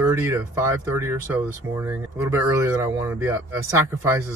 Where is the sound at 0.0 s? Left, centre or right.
Centre.